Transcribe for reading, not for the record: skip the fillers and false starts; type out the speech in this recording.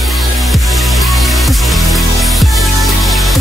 (no speech)